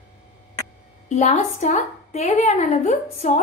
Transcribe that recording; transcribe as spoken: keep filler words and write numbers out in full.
லாஸ்ட்டாக தேவையான அளவு சால்ட்.